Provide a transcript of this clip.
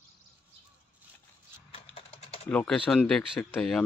Location देख सकते हैं।